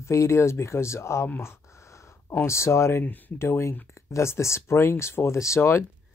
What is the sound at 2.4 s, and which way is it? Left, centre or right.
Speech, left.